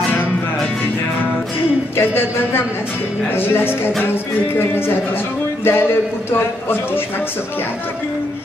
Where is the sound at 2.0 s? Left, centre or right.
Left.